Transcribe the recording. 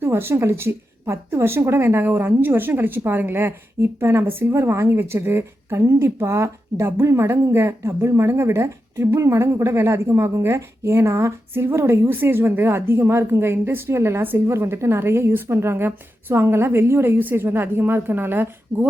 வருஷம் கழிச்சு, 10 வருஷம் கூட வேண்டாங்க, ஒரு 5 வருஷம் கழித்து பாருங்களேன். இப்போ நம்ம சில்வர் வாங்கி வச்சது கண்டிப்பாக டபுள் மடங்குங்க. டபுள் மடங்கை விட ட்ரிபிள் மடங்கு கூட விலை அதிகமாகுங்க. ஏன்னா சில்வரோட யூசேஜ் வந்து அதிகமாக இருக்குங்க. இண்டஸ்ட்ரியல்லாம் சில்வர் வந்துட்டு நிறைய யூஸ் பண்ணுறாங்க. ஸோ அங்கெல்லாம் வெள்ளியோட யூசேஜ் வந்து அதிகமாக இருக்கனால.